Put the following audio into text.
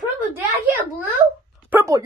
Purple, did I hear blue? Purple.